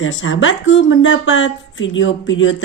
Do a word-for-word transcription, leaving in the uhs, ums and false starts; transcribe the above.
Agar sahabatku mendapat video-video.